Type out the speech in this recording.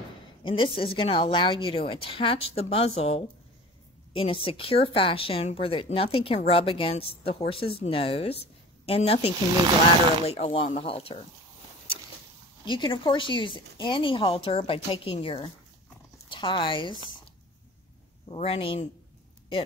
And this is going to allow you to attach the muzzle in a secure fashion where nothing can rub against the horse's nose and nothing can move laterally along the halter. You can, of course, use any halter by taking your ties, running it